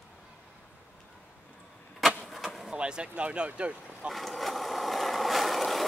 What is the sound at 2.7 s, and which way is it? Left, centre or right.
Speech, centre.